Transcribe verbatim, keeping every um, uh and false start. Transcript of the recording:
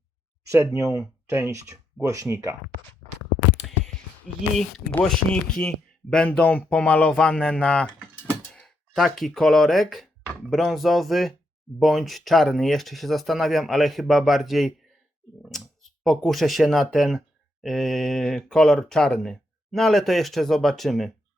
przednią część głośnika. I głośniki będą pomalowane na taki kolorek brązowy bądź czarny. Jeszcze się zastanawiam, ale chyba bardziej pokuszę się na ten yy, kolor czarny. No ale to jeszcze zobaczymy.